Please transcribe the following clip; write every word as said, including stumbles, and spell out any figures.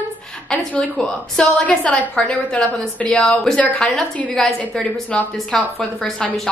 And it's really cool. So like I said, I partnered with ThredUp on this video, which they're kind enough to give you guys a thirty percent off discount for the first time you shop.